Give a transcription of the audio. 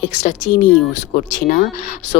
Extra চিনি use করছি না। সো